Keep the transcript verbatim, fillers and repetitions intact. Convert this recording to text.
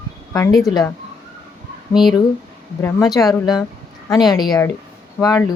పండితులా? మీరు బ్రహ్మచారులా? అని అడిగాడు. వాళ్ళు.